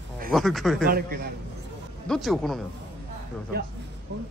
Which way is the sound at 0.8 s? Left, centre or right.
Right.